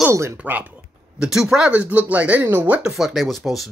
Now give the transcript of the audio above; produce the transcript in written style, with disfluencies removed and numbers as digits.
Pulling proper. The two privates looked like they didn't know what the fuck they were supposed to